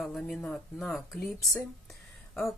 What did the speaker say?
Ламинат на клипсы.